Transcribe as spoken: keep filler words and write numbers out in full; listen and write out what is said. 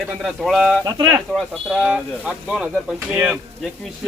पंधरा, सोळा, सतरा. सोळा, सतरा, आठ, दोन हजार पंचवीस, एकवीसशे.